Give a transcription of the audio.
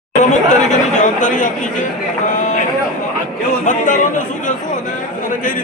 પ્રમુખ તરીકેની જવાબદારી આપી છે, મતદારોને શું કહેશો અને કઈ રીતે?